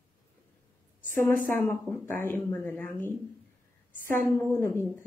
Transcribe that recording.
Sama-sama po tayong manalangin. Salmo 90.